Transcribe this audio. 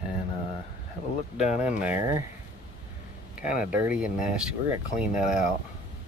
And have a look down in there. Kind of dirty and nasty. We're gonna clean that out.